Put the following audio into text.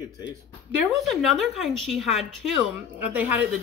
It tastes. There was another kind she had too. They had at the